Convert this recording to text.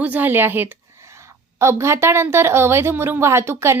झाले आहेत. अपघातानंतर अवैध मुरुम वाहतूक करणाऱ्या.